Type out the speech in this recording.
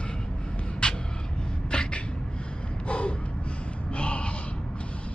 Tak.